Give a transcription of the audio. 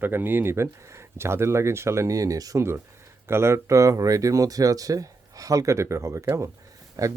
টাকা নিয়ে নেবেন, যাদের লাগে ইনশাল্লাহ নিয়ে নিয়ে। সুন্দর কালারটা রেডের মধ্যে আছে, হালকা টাইপের হবে, কেমন?